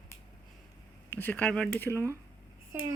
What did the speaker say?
আচ্ছা, কার বার্থডে ছিল মা?